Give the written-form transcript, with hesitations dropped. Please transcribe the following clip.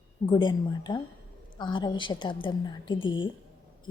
గుడి అన్నమాట. 6వ శతాబ్దం నాటిది.